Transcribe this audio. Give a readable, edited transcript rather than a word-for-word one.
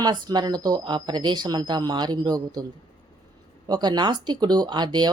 స్మరణతో ఆ ప్రదేశమంతా మారుమ్రోగుతుంది. ఒక నాస్తికుడు ఆ.